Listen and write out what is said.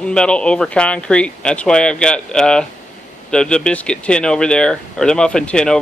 Metal over concrete. That's why I've got the biscuit tin over there, or the muffin tin over.